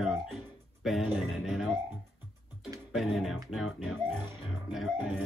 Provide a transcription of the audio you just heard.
Down.